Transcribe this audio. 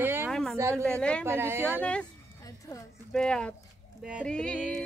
Ay, Manuel Belén, bendiciones. Beatriz.